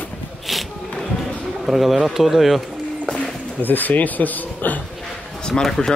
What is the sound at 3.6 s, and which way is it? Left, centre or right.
Speech, left.